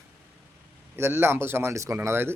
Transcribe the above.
ഇതെല്ലാം 50% ഡിസ്കൗണ്ടാണ്. അതായത്.